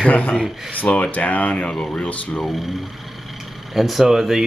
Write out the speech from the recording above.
Crazy. Slow it down, you know, go real slow. And so the